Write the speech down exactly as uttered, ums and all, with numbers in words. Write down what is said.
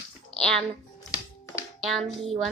And, and he went.